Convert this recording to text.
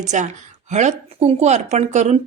हळद कुंकू अर्पण करून.